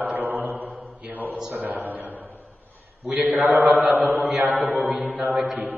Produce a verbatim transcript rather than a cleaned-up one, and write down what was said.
Trón jeho otca Dávida. Bude kráľovať nad domom Jákobovým na veky.